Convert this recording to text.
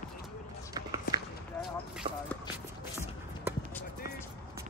Ja, jeg har.